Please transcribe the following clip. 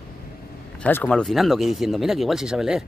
¿Sabes? Como alucinando, que diciendo, mira que igual sí sabe leer.